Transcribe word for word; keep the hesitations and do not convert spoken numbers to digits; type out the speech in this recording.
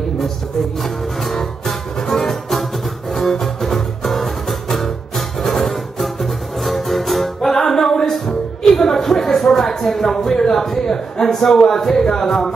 Mister B. Well, I noticed even the crickets were acting weird up here, and so I figured I